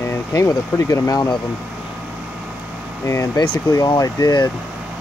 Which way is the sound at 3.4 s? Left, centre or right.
Left.